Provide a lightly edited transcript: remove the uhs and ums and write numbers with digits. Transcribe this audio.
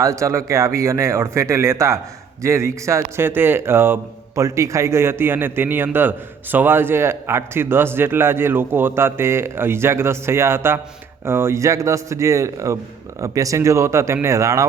Car ચાલકે આવી અને અડફેટે લેતા જે રિક્ષા છે તે પલટી ખાઈ ગઈ હતી અને તેની અંદર સવાર જે 8થી 10 જેટલા જે લોકો હતા તે ઈજાગ્રસ્ત થયા હતા. ઈજાગ્રસ્ત જે પેસેન્જરો હતા તેમને રાણા.